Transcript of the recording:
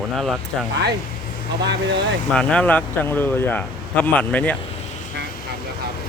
น่ารักจัง ไป เอาบ้านไปเลย หมาน่ารักจังเลยอ่ะทำหมันไหมเนี่ย ฮะทำแล้วครับ